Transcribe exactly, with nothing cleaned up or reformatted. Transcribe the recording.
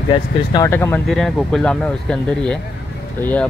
Gas Krishna वाटा का मंदिर है गोकुलधाम में, उसके अंदर ही है। तो ये।